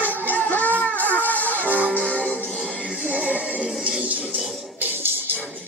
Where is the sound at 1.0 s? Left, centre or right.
Left.